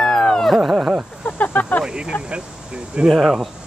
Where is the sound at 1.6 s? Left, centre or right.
Left.